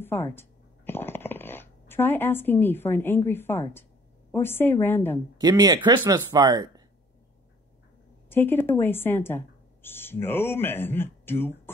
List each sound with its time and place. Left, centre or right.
0.0 s speech: centre
5.4 s speech: centre
8.3 s speech: centre